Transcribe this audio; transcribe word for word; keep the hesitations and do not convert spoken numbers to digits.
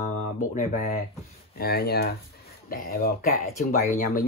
Bộ này về à, để vào kệ trưng bày ở nhà mình.